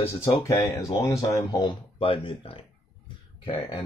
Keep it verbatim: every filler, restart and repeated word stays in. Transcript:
It's okay as long as I am home by midnight. Okay, and